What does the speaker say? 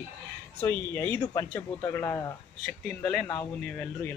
So ಈ ಐದು ಪಂಚಭೂತಗಳ ಶಕ್ತಿಯಿಂದಲೇ ನಾವು ನೀವೆಲ್ಲರೂ.